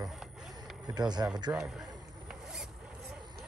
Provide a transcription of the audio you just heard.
It does have a driver.